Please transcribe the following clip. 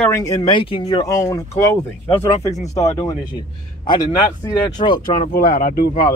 And making your own clothing. That's what I'm fixing to start doing this year. I did not see that truck trying to pull out. I do apologize.